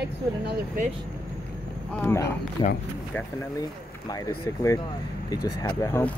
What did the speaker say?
With another fish? No, no. Definitely Midas cichlid. They just have at home.